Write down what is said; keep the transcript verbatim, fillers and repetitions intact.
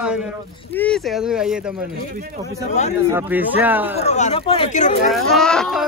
Sí, se ganó su galleta, mano. Auspiciado. Quiero robar.